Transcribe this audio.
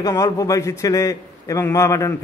এরকম অল্প বয়সী ছেলে এবং মোহামেডান।